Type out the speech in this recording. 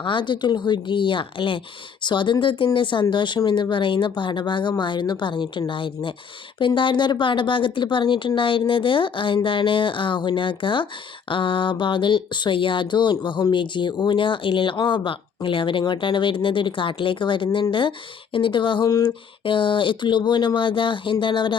സആദത്തുൽ ഹുരിയ അല്ലേ, സ്വാതന്ത്ര്യത്തിന്റെ സന്തോഷം എന്ന് പറയുന്ന പാഠഭാഗമായിരുന്നു പറഞ്ഞിട്ടുണ്ടായിരുന്നത്. അപ്പോൾ എന്തായിരുന്നു ഒരു പാഠഭാഗത്തിൽ പറഞ്ഞിട്ടുണ്ടായിരുന്നത്? എന്താണ്? ഹുനാക ബാദുൽ സയ്യാദൂൻ വഹും യജീഊന ഇലൽ ഓബ അല്ലേ, അവരെങ്ങോട്ടാണ് വരുന്നത്? ഒരു കാട്ടിലേക്ക് വരുന്നുണ്ട്. എന്നിട്ട് വഹും യത്ലുബൂന മാതാ, എന്താണ് അവർ